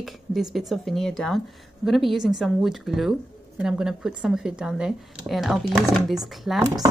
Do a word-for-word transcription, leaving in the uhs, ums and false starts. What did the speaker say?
These bits of veneer down. I'm gonna be using some wood glue, and I'm gonna put some of it down there, and I'll be using these clamps.